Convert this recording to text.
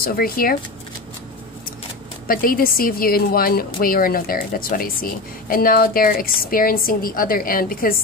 Over here. But they deceive you in one way or another. That's what I see. And now they're experiencing the other end because